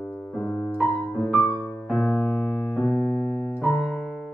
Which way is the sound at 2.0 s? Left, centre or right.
Left.